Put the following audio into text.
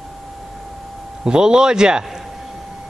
Володя!